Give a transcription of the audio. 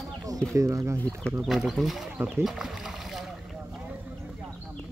ছিপের আগা hit করার পরে দেখুন সাথেই।